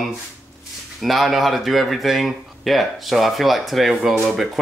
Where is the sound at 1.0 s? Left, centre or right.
Centre.